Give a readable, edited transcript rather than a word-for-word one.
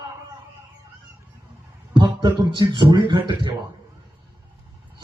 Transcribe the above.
फक्त तुमची झोळी घट्ट ठेवा.